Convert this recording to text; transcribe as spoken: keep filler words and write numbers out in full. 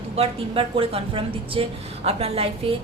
দুবার তিনবার করে কনফার্ম দিচ্ছে আপনার লাইফে।